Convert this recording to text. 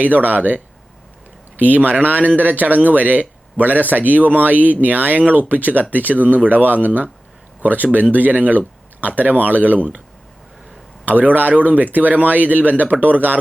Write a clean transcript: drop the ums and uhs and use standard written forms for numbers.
കൈതൊടാതെ ഈ മരണാനന്തര ചടങ്ങ് വരെ വളരെ സജീവമായി ന്യായങ്ങൾ ഒപ്പിച്ച് കത്തിച്ച് നിന്ന് വിടവാങ്ങുന്ന കുറച്ച് ബന്ധുജനങ്ങളും അത്തരം ആളുകളുമുണ്ട്. അവരോടാരോടും വ്യക്തിപരമായി ഇതിൽ ബന്ധപ്പെട്ടവർക്ക്.